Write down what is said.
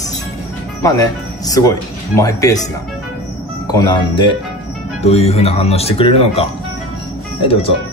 まあね、すごいマイペースな子なんで、どういう風な反応してくれるのか。はい、どうぞ。